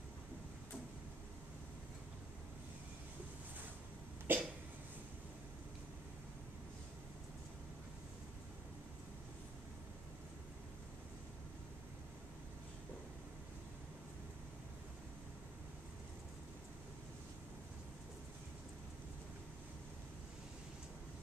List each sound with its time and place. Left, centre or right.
4.3 s cough: right